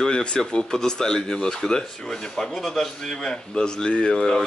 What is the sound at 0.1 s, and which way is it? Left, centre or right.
A man's voice, left.